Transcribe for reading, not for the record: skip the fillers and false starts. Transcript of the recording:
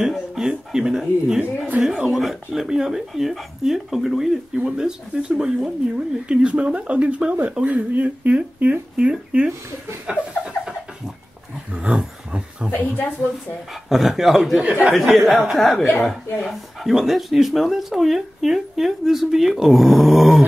Yeah, give me that. Yeah, I want that. Let me have it. Yeah, I'm going to eat it. You want this? This is what you want, you, isn't it? Can you smell that? I can smell that. Oh, yeah. But he does want it. Oh, is he allowed to have it? Yeah. You want this? You smell this? Oh, yeah. This is for you. Oh.